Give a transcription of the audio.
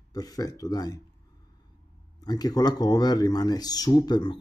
Perfetto, dai. Anche con la cover rimane super, ma.